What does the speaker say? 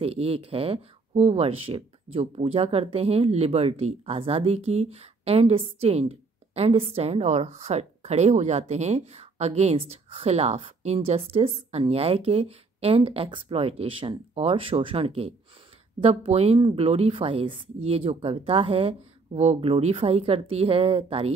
एक है, who worship, जो पूजा करते हैं, लिबर्टी, आज़ादी की, एंड स्टैंड और खड़े हो जाते हैं, अगेंस्ट, खिलाफ, इनजस्टिस, अन्याय के, एंड एक्सप्लॉयटेशन, और शोषण के। The poem glorifies, ये जो कविता है वो ग्लोरीफाई करती है, तारीफ।